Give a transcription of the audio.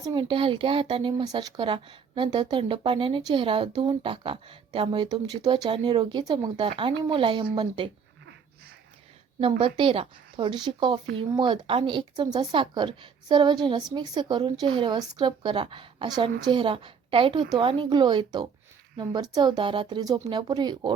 मिनिटे हलक्या हाताने मसाज करा. नंतर थंड पाण्याने चेहरा धुवून टाका. त्यामुळे तुमची त्वचा निरोगी, चमकदार आणि मुलायम बनते. नंबर 13, थोडीशी कॉफी, मध आणि एक चमचा साखर सर्व जिन्नस मिक्स करून चेहऱ्यावर स्क्रब करा. अशाने चेहरा टाईट होतो आणि ग्लो येतो. नंबर 14, रात्री झोपण्यापूर्वी.